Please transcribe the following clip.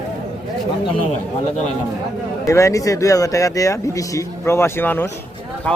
এবার নিচে 2000 টাকা দিয়ে বিদেশি প্রবাসী মানুষ।